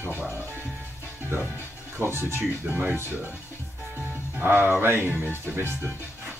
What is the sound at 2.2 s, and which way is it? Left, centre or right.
Speech, right.